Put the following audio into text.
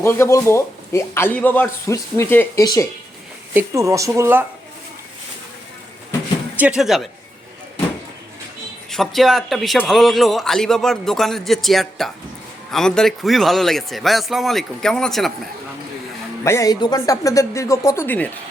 সকলকে বলবো এই আলিবাবার সুইটস মিটে এসে একটু রসগোল্লা চেটে যাবেন। সবচেয়ে একটা বিষয় ভালো লাগলো, আলিবাবার দোকানের যে চেয়ারটা আমার দ্বারা খুবই ভালো লেগেছে। ভাই আসসালামু আলাইকুম, কেমন আছেন আপনি? ভাইয়া এই দোকানটা আপনাদের দীর্ঘ কত দিনের?